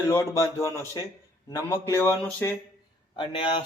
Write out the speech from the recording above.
લોટ બાંધવાનો છે, નમક લેવાનું છે અને આ.